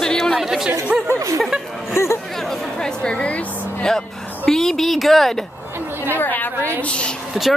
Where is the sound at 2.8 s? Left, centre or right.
Centre.